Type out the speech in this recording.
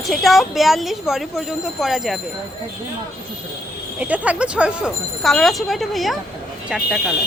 সেটাও 42 বডি পর্যন্ত পরা যাবে। এটা থাকবে 600। কালার আছে কয়টা ভাইয়া? চারটা কালার।